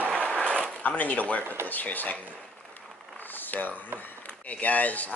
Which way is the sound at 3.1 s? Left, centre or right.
Left.